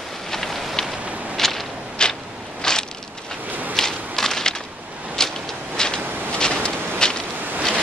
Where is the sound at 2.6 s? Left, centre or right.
Left.